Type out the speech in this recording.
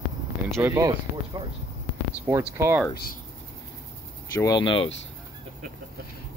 Enjoy both. Sports cars. Sports cars. Joel knows.